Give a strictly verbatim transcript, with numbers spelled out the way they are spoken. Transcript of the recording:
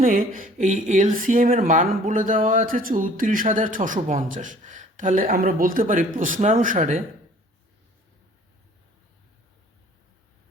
এই এলসিএম এর মান বলে দেওয়া আছে চৌত্রিশ হাজার ছশো পঞ্চাশ। তাহলে আমরা বলতে পারি প্রশ্নানুসারে।